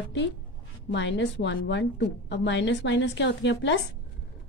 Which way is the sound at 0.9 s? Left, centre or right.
Left.